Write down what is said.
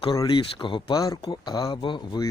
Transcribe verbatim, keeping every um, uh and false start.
Королівського парку або.